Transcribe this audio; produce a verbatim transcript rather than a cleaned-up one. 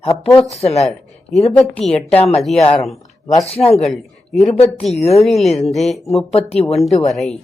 அப்போஸ்தலர் இருபத்தி எட்டாம் அதிகாரம் வசனங்கள் இருபத்தி ஏழிலிருந்து முப்பத்தி ஒன்று வரை.